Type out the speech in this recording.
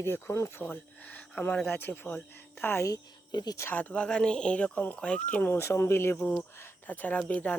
দেখুন ফল, আমার গাছে ফল। তাই যদি ছাদ বাগানে এইরকম কয়েকটি মৌসম্বি লেবু, তাছাড়া বেদানা।